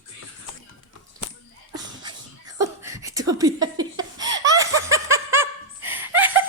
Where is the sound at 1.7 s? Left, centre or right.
Centre.